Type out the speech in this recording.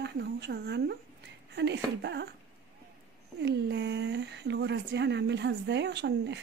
إحنا اهو شغلنا. هنقفل بقى الغرز دي، هنعملها إزاي عشان نقفل.